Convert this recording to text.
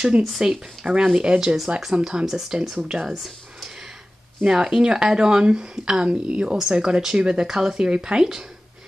Shouldn't seep around the edges like sometimes a stencil does. Now in your add-on, you also got a tube of the Colour Theory paint.